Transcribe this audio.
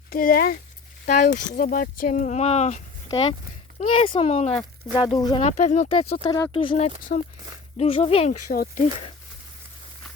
Tyle. Ta już, zobaczcie, ma te. Nie są one za duże. Na pewno te, co teraz duże, to są dużo większe od tych.